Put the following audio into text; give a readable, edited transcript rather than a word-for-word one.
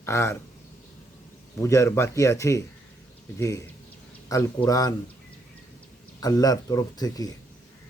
আর বোঝার বাকি আছে যে আল কোরআন আল্লাহর তরফ থেকে।